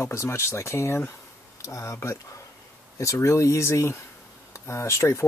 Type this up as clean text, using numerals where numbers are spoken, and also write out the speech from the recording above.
Help as much as I can. But it's a really easy, straightforward.